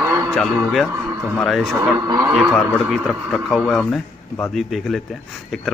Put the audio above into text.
चालू हो गया। तो हमारा ये शॉकर ये फॉरवर्ड की तरफ रखा हुआ है हमने, बाद ही देख लेते हैं एक तरफ।